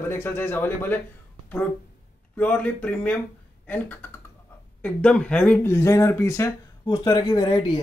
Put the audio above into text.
XXL size available है। Purely premium and एकदम heavy designer piece है, उस तरह की वैरायटी है।